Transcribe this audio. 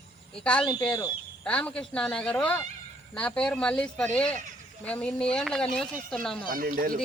ఈ కాలనీ పేరు రామకృష్ణ నగరు. నా పేరు మల్లీశ్వరి. మేము ఇన్ని ఏళ్ళుగా నివసిస్తున్నాము. ఇది.